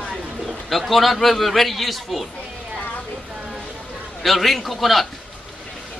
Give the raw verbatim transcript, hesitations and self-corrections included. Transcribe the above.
The coconut very, very useful. The green coconut.